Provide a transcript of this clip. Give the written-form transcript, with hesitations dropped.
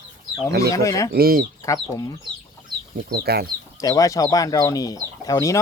อ๋อมีงั้นด้วยนะ มี ครับผม มีโครงการ แต่ว่าชาวบ้านเรานี่ แถวนี้เนาะ